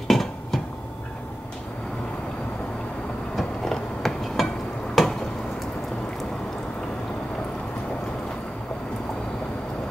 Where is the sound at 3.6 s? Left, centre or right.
Centre.